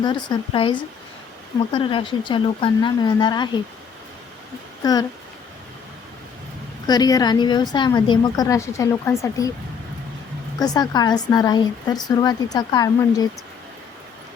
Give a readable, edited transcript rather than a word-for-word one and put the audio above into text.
Surprise मकर राशीच्या लोकांना मिळणार आहे. तर करिअर आणि व्यवसायामध्ये मकर राशीच्या लोकांसाठी कसा काळ असणार आहे? तर सुरुवातीचा काळ म्हणजेच.